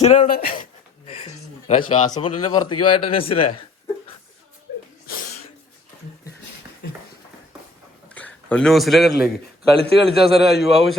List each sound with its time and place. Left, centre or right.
0.0 s speech: left
1.0 s speech: centre
2.6 s a man's voice: left
3.1 s speech: centre
8.4 s speech: centre
9.7 s a man's voice: centre
10.4 s speech: centre